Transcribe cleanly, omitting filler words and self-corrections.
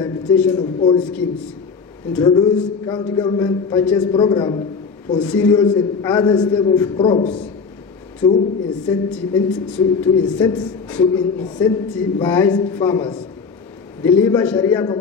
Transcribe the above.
Rehabilitation of all schemes. Introduce county government purchase program for cereals and other staple crops to incentivize farmers. Deliver Sharia.